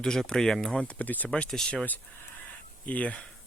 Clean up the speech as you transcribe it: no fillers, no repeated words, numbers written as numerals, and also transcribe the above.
Дуже приємно. Вон, подивіться, бачите, ще ось і.